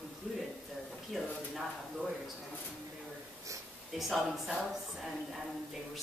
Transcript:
Concluded, the PLO did not have lawyers or anything. They saw themselves and they were.